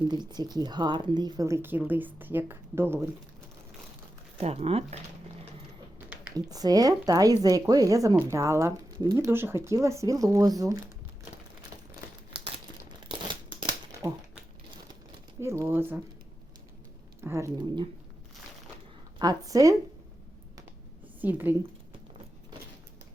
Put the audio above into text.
Дивіться, який гарний великий лист, як долонь. Так. І це та, за якою я замовляла. Мені дуже хотілося вілозу. О, вілоза. Гарнюня. А це сідлінг.